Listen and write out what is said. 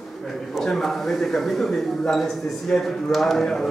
Cioè, ma avete capito che l'anestesia epidurale alla